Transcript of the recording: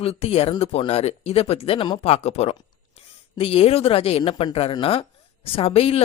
புழுத்து இறந்து போனார். இதை பற்றி தான் நம்ம பார்க்க போகிறோம். இந்த ஏரோது ராஜா என்ன பண்ணுறாருன்னா, சபையில்